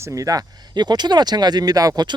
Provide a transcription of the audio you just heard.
습니다. 이 고추도 마찬가지입니다. 고추.